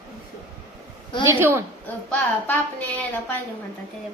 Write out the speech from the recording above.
दे ठेवून. पापण्या यायला पाहिजे म्हणतात त्याच्या.